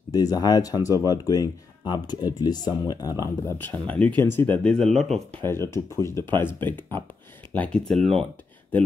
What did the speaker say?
There's a higher chance of it going up to at least somewhere around that trend line. You can see that there's a lot of pressure to push the price back up. Like, it's a lot.